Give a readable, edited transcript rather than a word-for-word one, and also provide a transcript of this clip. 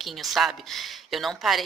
Sabe? Eu não parei.